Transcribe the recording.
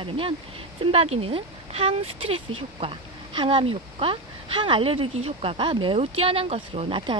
따르면 씀바귀는 항스트레스 효과, 항암 효과, 항알레르기 효과가 매우 뛰어난 것으로 나타났습니다.